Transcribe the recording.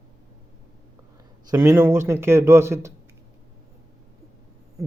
Самі навушники досить.